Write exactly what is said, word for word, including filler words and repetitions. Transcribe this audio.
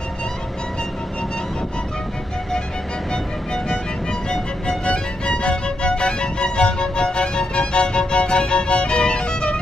(no speech)